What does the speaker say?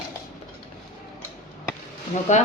हो का?